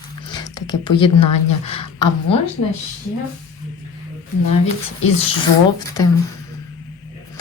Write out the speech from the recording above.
Таке поєднання. А можна ще навіть із жовтим.